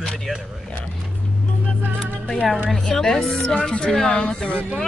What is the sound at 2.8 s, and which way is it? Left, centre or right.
A woman's voice, centre.